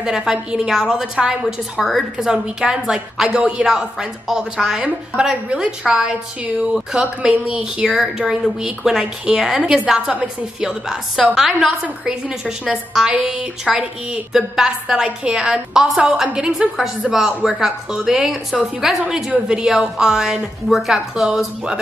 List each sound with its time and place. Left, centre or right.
0.0 s a woman's voice: centre
11.8 s a woman's voice: centre